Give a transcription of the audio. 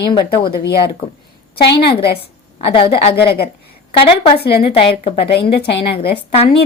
மேம்படுத்த உதவியாக இருக்கும். சைனா கிராஸ், அதாவது அகரகர், கடற்பாசிலிருந்து தயாரிக்கப்படுற இந்த சைனா கிராஸ் தண்ணீர்